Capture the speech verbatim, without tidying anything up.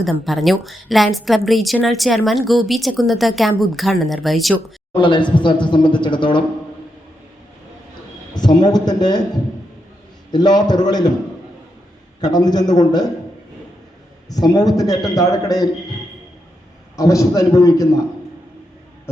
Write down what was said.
പറഞ്ഞു. Lions club regional chairman Gopi Chakkunnath camp ഉദ്ഘാടനം നിർവഹിച്ചു. ലയൺസ് പ്രസ്ഥാനത്തെ സംബന്ധിച്ചിടത്തോളം സമൂഹത്തിന്റെ എല്ലാ തുറകളിലും കടന്നു ചെന്നുകൊണ്ട് സമൂഹത്തിന്റെ ഏറ്റവും താഴെക്കിടയിൽ അവശത അനുഭവിക്കുന്ന.